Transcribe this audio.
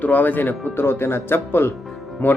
આવે છે અને કૂતરો તેના ચપ્પલ.